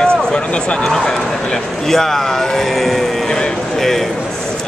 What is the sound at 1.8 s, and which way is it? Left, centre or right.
Speech, centre.